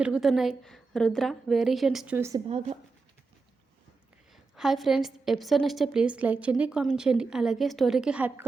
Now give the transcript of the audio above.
తిరుగుతున్నాయి. రుద్ర వేరియేషన్స్ చూసి బాగా. Hi friends, episode నచ్చితే ప్లీజ్ లైక్ చేయండి, కామెంట్ చేయండి. అలాగే స్టోరీకి హ్యాపీ.